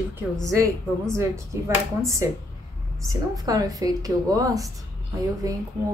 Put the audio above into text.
Que eu usei, vamos ver o que que vai acontecer. Se não ficar no efeito que eu gosto, aí eu venho com